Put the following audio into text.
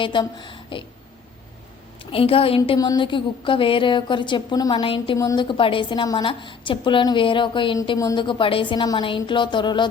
అవుతాం. ఇంకా ఇంటి ముందుకి కుక్క వేరే ఒకరి చెప్పును మన ఇంటి ముందుకు పడేసిన, మన చెప్పులను వేరొక ఇంటి ముందుకు పడేసిన మన ఇంట్లో త్వరలో.